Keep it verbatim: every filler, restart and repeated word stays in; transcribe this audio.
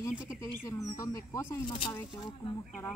Hay gente que te dice un montón de cosas y no sabe que vos cómo estarás.